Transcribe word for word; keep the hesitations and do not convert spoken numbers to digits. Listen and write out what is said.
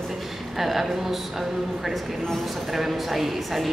Habemos, habemos mujeres que no nos atrevemos a salir.